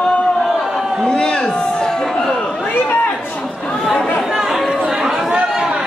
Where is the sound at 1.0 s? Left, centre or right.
Centre.